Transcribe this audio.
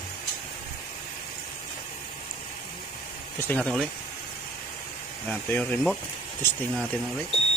Testing natin ulit. Ayan, ito yung remote. Testing natin ulit.